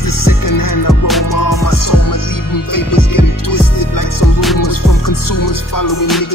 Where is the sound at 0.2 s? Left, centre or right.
Left.